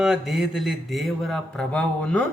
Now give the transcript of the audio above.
ದೇಹದಲ್ಲಿ ದೇವರ ಪ್ರಭಾವವನ್ನು.